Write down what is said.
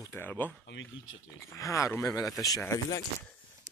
Hotelba. Amíg így sötét. Három emeletes elvileg.